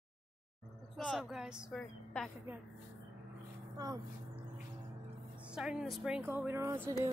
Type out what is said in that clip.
What's up, guys? We're back again. Starting the spring call, we don't know what to do.